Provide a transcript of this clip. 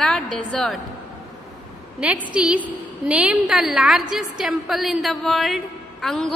Desert. Next is, name the largest temple in the world. Angkor.